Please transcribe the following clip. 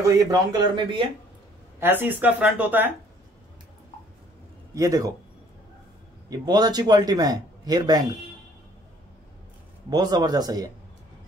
देखो ये brown colour में भी है, ऐसी इसका फ्रंट होता है। ये देखो, ये बहुत अच्छी क्वालिटी में है हेयर बैंड, बहुत जबरदस्त है ये।